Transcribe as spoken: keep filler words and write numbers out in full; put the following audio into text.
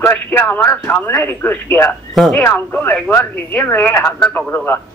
Request किया, हमारा सामने रिक्वेस्ट किया हाँ। कि हमको एक बार दीजिए, मैं हाथ में पकड़ूंगा।